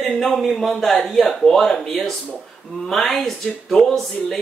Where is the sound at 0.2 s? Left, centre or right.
Centre.